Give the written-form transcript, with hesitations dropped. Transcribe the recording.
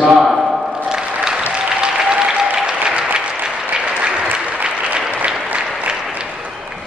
High.